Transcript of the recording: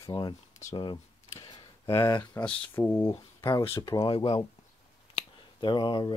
Fine. So as for power supply, well, there are